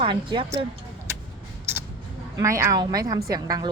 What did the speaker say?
วานเจี๊ยบเลย ไม่เอาไม่ทำเสียงดัง